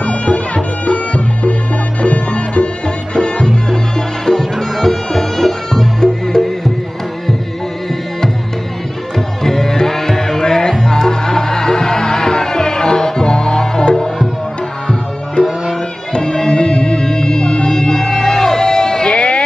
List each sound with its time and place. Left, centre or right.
0.0 s music: left
3.2 s music: left
4.3 s music: centre
9.4 s music: centre
16.2 s music: left